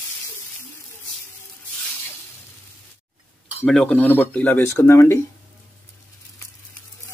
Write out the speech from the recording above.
మళ్ళీ ఒక నూనె బొట్టు ఇలా వేసుకుందామండి.